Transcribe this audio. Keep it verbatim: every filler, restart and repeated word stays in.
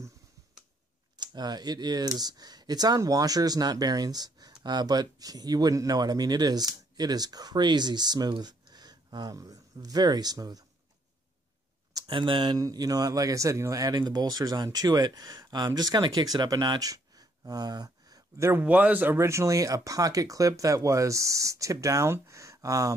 Uh, it is, it's on washers, not bearings, uh, but you wouldn't know it. I mean, it is, it is crazy smooth, um, very smooth. And then, you know, like I said, you know, adding the bolsters onto it, um, just kinda kicks it up a notch. Uh, there was originally a pocket clip that was tipped down. Um,